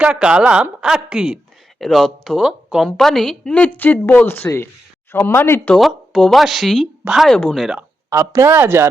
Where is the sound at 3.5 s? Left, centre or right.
Left.